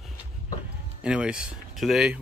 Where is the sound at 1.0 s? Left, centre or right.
Centre.